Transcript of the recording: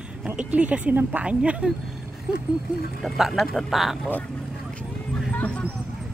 Ang ikli kasi ng paa niya. Natatakot.